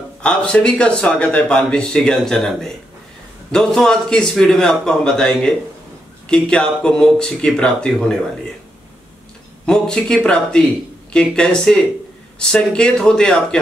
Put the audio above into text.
आप सभी का स्वागत है पालमिस्ट्री ज्ञान चैनल में। दोस्तों, आज की इस वीडियो में आपको हम बताएंगे कि क्या आपको मोक्ष की प्राप्ति होने वाली है। मोक्ष की प्राप्ति के कैसे संकेत होते हैं आपके।